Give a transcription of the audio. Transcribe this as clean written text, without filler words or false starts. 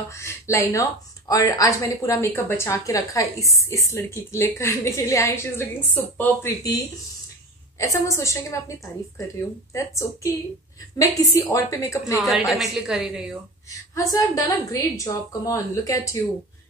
Liner. और आज मैंने पूरा मेकअप बचा के रखा है इस लड़की के लिए करने के लिए। I she is looking super pretty. ऐसा मैं सोच रही हूँ कि मैं अपनी तारीफ कर रही हूँ, that's okay. मैं किसी और पे मेकअप नहीं कर अल्टीमेटली कर ही रही हूँ। हाँ, so I have done a great job. Come on, look at you.